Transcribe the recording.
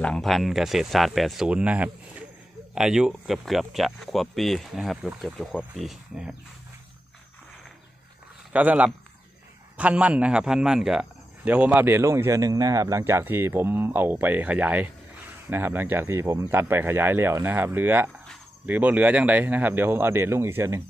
หลังพันธุ์เกษตรศาสตร์ 80 นะครับ อายุเกือบๆ จะขวบปีนะครับ เกือบๆ จะขวบปีนะครับ ก็สำหรับพันธุ์มันนะครับ พันธุ์มันก็เดี๋ยวผมอัปเดตลงอีกเทื่อนึงนะครับ หลังจากที่ผมเอาไปขยายนะครับ หลังจากที่ผมตัดไปขยายแล้วนะครับ เหลือหรือบ่เหลือจังใดนะครับ เดี๋ยวผมอัปเดตลงอีกเทื่อนึง